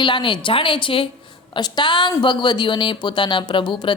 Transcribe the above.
લીલાને જાણે છે. અષ્ટાંગ ભગવદીઓને પોતાના પ્રભુ.